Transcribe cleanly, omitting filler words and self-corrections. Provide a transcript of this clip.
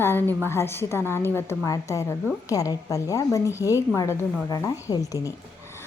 ನಾನು ನಿಮ್ಮ ಹರ್ಷಿತಾ. ನಾನಿವತ್ತು ಮಾಡ್ತಾ ಇರೋದು ಕ್ಯಾರೆಟ್ ಪಲ್ಯ. ಬನ್ನಿ, ಹೇಗೆ ಮಾಡೋದು ನೋಡೋಣ, ಹೇಳ್ತೀನಿ.